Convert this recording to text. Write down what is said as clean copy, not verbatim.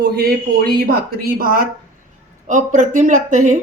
पोहे, पोळी, भाकरी, भात अप्रतिम लागतं हे.